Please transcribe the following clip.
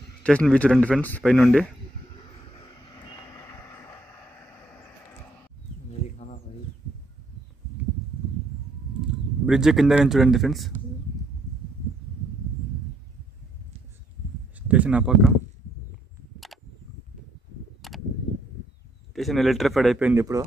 Station view చూడండి friends పైనుండి. Bridge కింద నుంచి చూడండి ఫ్రెండ్స్. స్టేషన్ ఆ పక్క స్టేషన్ ఎలక్ట్రిఫైడ్ అయిపోయింది ఇప్పుడు.